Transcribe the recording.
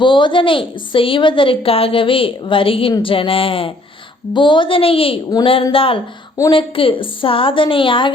போதனை செய்வதற்காகவே வருகின்றன. போதனையை உணர்ந்தால் உனக்கு சாதனையாக.